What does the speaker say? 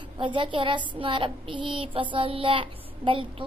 وذكر اسم ربه فصلى. بل.